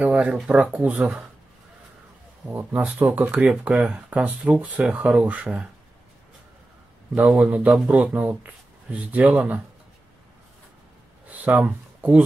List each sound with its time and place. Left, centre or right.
0.0 s speech: centre
2.5 s speech: right
7.3 s speech: right
11.2 s a sound: right